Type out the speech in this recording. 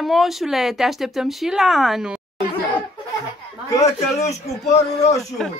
Moșule, te așteptăm și la anul. Cățeluș cu părul roșu.